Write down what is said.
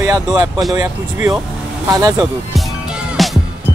या 2 एप्पल हो या कुछ भी हो, खाना ज़रूर।